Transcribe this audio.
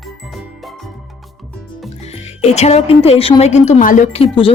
এছাড়াও কিন্তু এই সময় কিন্তু মা লক্ষ্মীর পুজো।